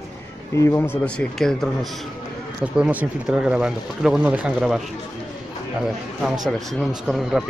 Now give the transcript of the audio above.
Y vamos a ver si aquí adentro nos podemos infiltrar grabando, porque luego no dejan grabar. A ver, vamos a ver si no nos corren rápido.